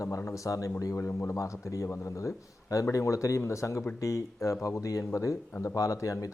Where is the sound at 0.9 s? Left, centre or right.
Left.